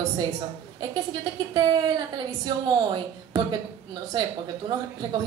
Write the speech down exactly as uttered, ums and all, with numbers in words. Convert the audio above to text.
Proceso. Es que si yo te quité la televisión hoy, porque, no sé, porque tú no recogiste